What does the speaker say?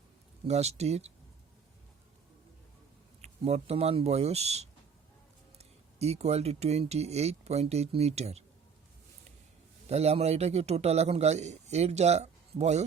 গাছটির বর্তমান বয়স equal to 28.8 metre। তাহলে আমরা এটাকে টোটাল এখন এর যা বয়স।